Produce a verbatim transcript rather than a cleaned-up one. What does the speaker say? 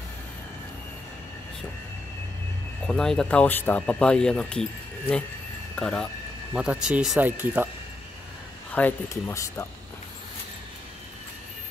こないだ倒したパパイヤの木ねからまた小さい木が生えてきました。